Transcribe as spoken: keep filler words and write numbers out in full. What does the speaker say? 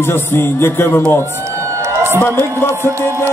Úžasný, děkujeme moc. Jsme MiG dvacet jedna.